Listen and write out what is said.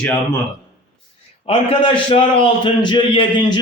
Cevabım Adana. Arkadaşlar 6. 7.